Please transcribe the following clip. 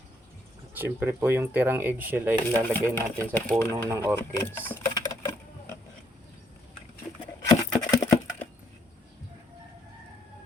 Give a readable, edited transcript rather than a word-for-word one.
At syempre po yung tirang eggshell ay ilalagay natin sa puno ng orchids.